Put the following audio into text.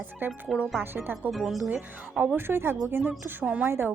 Subscribe করো, পাশে থাকো, বন্ধু হয়ে অবশ্যই থাকবো, কিন্তু একটু সময় দাও।